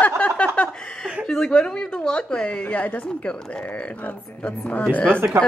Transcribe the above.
She's like, why don't we have the walkway? Yeah, it doesn't go there. That's not it. You're supposed to cover.